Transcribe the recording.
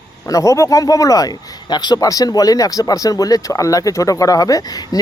মানে হবো কনফার্ম নয়, 100% বলেনি, 100% বললে আল্লাহকে ছোট করা হবে।